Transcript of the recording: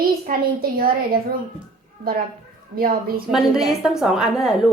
Ris kan inte göra det för de bara jag blir som มัน รีสทั้งสองอันนั่นแหละลูก。